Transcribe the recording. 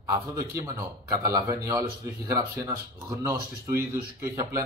Αυτό το κείμενο καταλαβαίνει ο άλλος ότι το έχει γράψει ένας γνώστης του είδους και όχι απλά.